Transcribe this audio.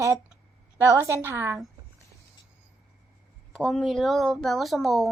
Path แปลว่าเส้นทาง Pomelo แปลว่าส้มโอ